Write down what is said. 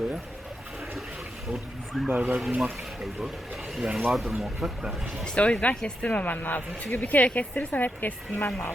Orada düzgün berber bulmak da zor. Yani vardır muhakkak da. İşte o yüzden kestirmemen lazım. Çünkü bir kere kestirirsen hep kestirmen lazım.